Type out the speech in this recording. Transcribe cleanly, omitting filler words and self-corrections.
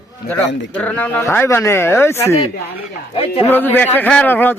খাই বানে ওইছি তোমরা যদি একটা খায়।